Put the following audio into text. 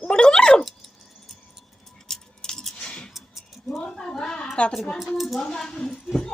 তাড়াতাড়ি কর।